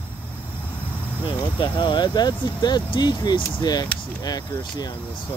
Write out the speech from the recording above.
Man, what the hell? That decreases the accuracy on this.